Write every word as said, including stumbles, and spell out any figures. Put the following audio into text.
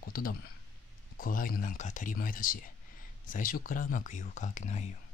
ことだもん。怖いのなんか当たり前だし、最初からうまくいくわけないよ。